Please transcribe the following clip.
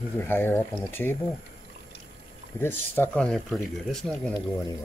Move it higher up on the table. But it's stuck on there pretty good. It's not going to go anywhere.